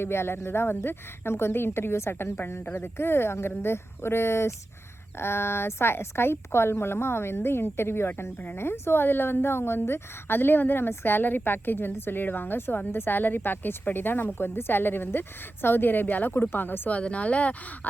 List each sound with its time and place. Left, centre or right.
0.0 s a woman's voice: left
16.9 s speech: left